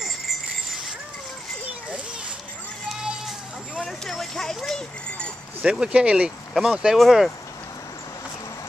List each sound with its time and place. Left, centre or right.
3.0 s sheep: centre
3.8 s clip-clop: centre
5.7 s speech: centre